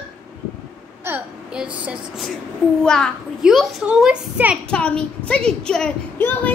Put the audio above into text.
Oh, yes. Wow, you always said, Tommy, such a jerk. You always.